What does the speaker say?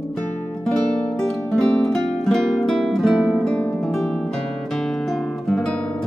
(no speech)